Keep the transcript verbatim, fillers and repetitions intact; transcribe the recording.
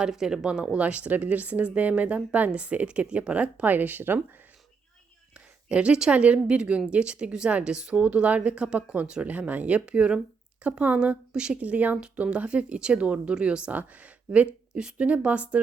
Tarifleri bana ulaştırabilirsiniz D M'den. Ben de size etiket yaparak paylaşırım. Reçellerim bir gün geçti, güzelce soğudular ve kapak kontrolü hemen yapıyorum. Kapağını bu şekilde yan tuttuğumda hafif içe doğru duruyorsa ve üstüne bastır.